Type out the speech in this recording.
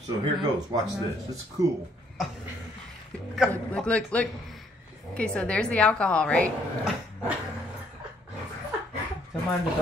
So here goes. Watch this. It's cool. Look, look, look, look. Okay, so there's the alcohol, right? Come on, the.